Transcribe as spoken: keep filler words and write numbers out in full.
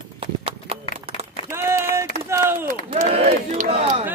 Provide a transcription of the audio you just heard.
Jai Jijau. Jai Shivraj.